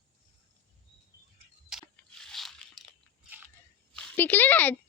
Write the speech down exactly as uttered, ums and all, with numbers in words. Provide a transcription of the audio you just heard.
पिकले नाहीत.